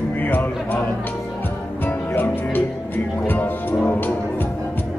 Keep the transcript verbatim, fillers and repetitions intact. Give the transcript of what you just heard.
Mi alma y aquí en mi corazón.